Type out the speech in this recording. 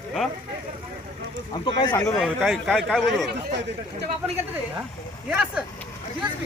हा? आणि तो काय सांगत होता? काय काय काय बोलत होता? बापाने गेलं ते. हे असं.